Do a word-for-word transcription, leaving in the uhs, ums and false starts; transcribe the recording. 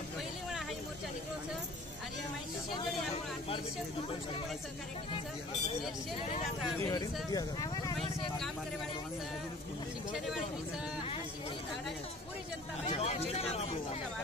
पहिली वेळा हा मोर्चा निघलो छ आणि या माहिती शेजणी आपण अतिशय उत्कृष्टपणे सहकार्य केले छ. शे लेडीज आता आघाडी छ, माही काम करेवाळी बी छ, शिक्षणवाळी बी छ, अशिक्षित अडाणी पूरी जनता.